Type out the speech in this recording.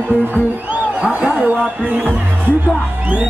Akae wapi? Shika.